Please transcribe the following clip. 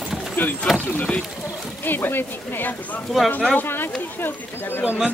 Getting traction ready. Come out now. Come on then.